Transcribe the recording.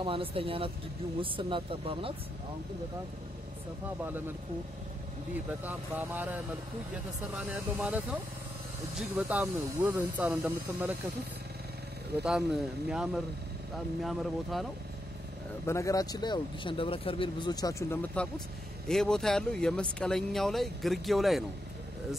አነስተኛ ናት፣ ግቢው ውስንና ጠባብ ናት። አሁን ግን በጣም ሰፋ ባለመልኩ እንዲህ በጣም ባማረ መልኩ እየተሰራ ነው ያለው ማለት ነው። እጅግ በጣም ውብ ህንፃ ነው እንደምትመለከቱት፣ በጣም የሚያምር ቦታ ነው። በነገራችን ላይ ያው ግሸን ደብረ ከርቤን ብዙዎቻችሁ እንደምታውቁት ይሄ ቦታ ያለው የመስቀለኛው ላይ ግርጌው ላይ ነው።